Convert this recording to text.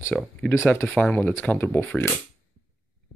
So you just have to find one that's comfortable for you.